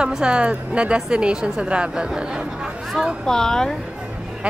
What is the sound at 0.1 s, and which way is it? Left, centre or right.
A woman's voice, centre.